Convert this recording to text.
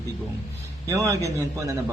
Digong. Yung mga ganyan po na.